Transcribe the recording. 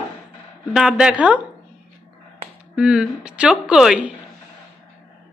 দাঁত দেখাও। চোখ কই?